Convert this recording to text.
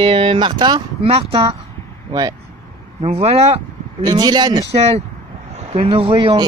Martin. Martin. Ouais. Donc voilà le Et Dylan. Michel que nous voyons.